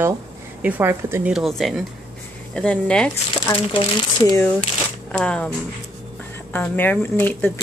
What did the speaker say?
Before I put the noodles in. And then next, I'm going to marinate the